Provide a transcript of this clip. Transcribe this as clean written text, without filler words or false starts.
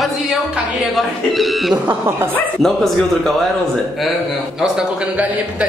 Quase eu caguei agora. Nossa. Não conseguiu trocar o Iron, Zé? Ah, não. Nossa, tá colocando galinha pintadinha.